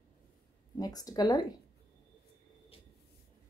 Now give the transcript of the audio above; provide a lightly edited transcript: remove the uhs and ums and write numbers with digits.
Next colour.